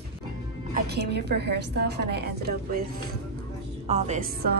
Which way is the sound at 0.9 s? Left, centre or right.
Right.